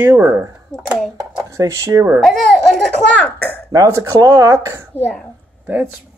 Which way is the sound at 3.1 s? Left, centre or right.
Left.